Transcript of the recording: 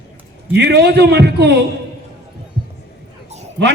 ఈరోజు మనకు.